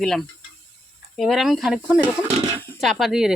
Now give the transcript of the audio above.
দিলাম। এবার আমি খানিকক্ষণ এরকম চাপা দিয়ে।